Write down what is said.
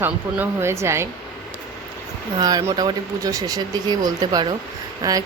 সম্পূর্ণ হয়ে যায়। আর মোটামুটি পুজো শেষের দিকেই বলতে পারো।